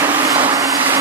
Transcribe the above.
(no speech)